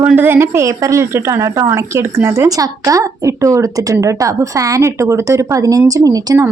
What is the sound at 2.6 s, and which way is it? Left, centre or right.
A woman's voice, right.